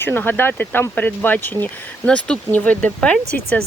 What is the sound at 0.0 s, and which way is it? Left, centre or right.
Speech, left.